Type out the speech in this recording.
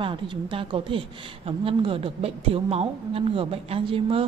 Vào thì chúng ta có thể ngăn ngừa được bệnh thiếu máu, ngăn ngừa bệnh Alzheimer.